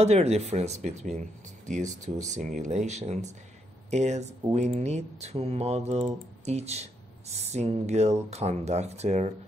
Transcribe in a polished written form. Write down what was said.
Other difference between these two simulations is we need to model each single conductor.